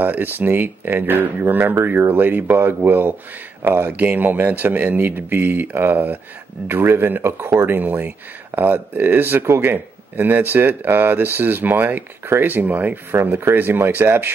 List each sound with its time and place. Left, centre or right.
0.0 s speech: right